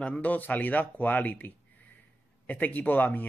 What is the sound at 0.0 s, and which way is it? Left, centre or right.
Speech, left.